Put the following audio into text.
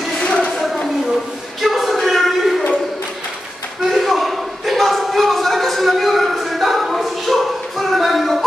Que se iba a casar conmigo, que íbamos a tener un hijo. Me dijo, es más, íbamos a la casa de un amigo y me presentaba como si yo fuera el marido.